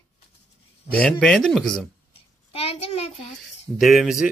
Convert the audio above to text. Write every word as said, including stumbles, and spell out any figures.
Beğen, beğendin mi kızım? Beğendim evet. Devemizi.